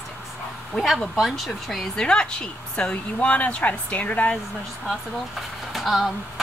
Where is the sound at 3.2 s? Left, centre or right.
Left.